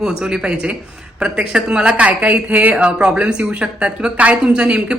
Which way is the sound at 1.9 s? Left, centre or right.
Right.